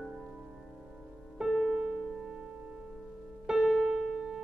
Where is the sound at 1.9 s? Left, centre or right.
Centre.